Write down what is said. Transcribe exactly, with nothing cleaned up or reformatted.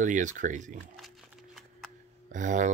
Really is crazy. Uh,